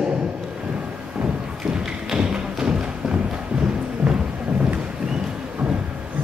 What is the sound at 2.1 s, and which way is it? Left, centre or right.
Music, centre.